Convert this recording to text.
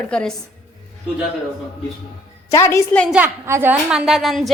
કરીશ. તું જા પેલા ડીશ. જા, ડીશ લઈને જા. આજે હનુમાન દાદાને.